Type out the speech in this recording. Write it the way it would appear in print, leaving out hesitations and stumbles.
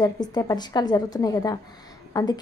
జరిపిస్తే పరిష్కారాలు జరుగుతున్నాయి కదా. అందుకే.